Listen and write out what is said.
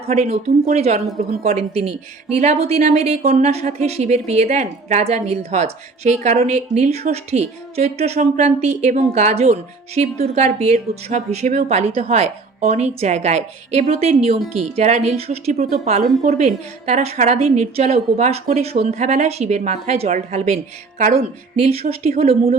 ঘরে নতুন করে জন্মগ্রহণ করেন তিনি। নীলাবতী নামের এই কন্যার সাথে শিবের বিয়ে দেন রাজা নীলধ্বজ। সেই কারণে নীলষষ্ঠী, চৈত্র সংক্রান্তি এবং গাজন শিব দুর্গার বিয়ের উৎসব হিসেবেও পালিত হয় অনেক জায়গায়। এ ব্রতের নিয়ম কি? যারা নীলষষ্ঠী ব্রত পালন করবেন তারা সারাদিন নির্জলা উপবাস করে সন্ধ্যাবেলায় শিবের মাথায় জল ঢালবেন। কারণ নীলষষ্ঠী হলো মূলত।